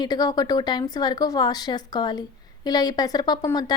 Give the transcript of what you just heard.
నీట్గా ఒక 2 టైమ్స్ వరకు వాష్ చేసుకోవాలి. ఇలా ఈ పెసరపప్పు మొత్తాన్ని.